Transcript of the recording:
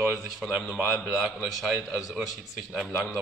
Sich von einem normalen Belag unterscheidet, also der Unterschied zwischen einem langen.